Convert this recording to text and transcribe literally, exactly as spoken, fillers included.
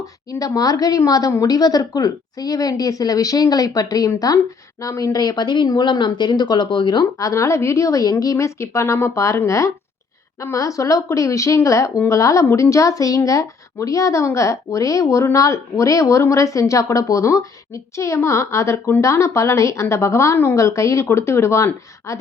இந்த மார்கழி மாதம் முடிவதற்குள் செய்ய வேண்டிய சில விஷயங்களை பற்றியும் தான் நாம் இன்றைய பதிவின் மூலம் நாம் தெரிந்து கொள்ள போகிறோம். அதனால் வீடியோவை எங்கேயுமே ஸ்கிப் பண்ணாமல் பாருங்கள். நம்ம சொல்லக்கூடிய விஷயங்களை உங்களால் முடிஞ்சால் செய்யுங்க, முடியாதவங்க ஒரே ஒரு நாள் ஒரே ஒரு முறை செஞ்சால் கூட போதும். நிச்சயமாக அதற்குண்டான பலனை அந்த பகவான் உங்கள் கையில் கொடுத்து விடுவான். அது.